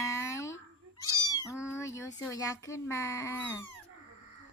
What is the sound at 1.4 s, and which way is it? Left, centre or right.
Speech, centre.